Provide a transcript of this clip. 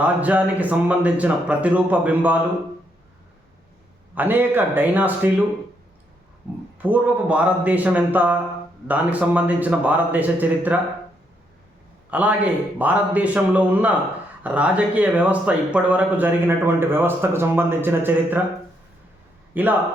రాజ్యానికి సంబంధించిన ప్రతిరూప బింబాలు, అనేక డైనాసిటీలు, పూర్వపు భారతదేశం ఎంత, దానికి సంబంధించిన భారతదేశ చరిత్ర, అలాగే భారతదేశంలో ఉన్న రాజకీయ వ్యవస్థ ఇప్పటి వరకు జరిగినటువంటి వ్యవస్థకు సంబంధించిన చరిత్ర, ఇలా.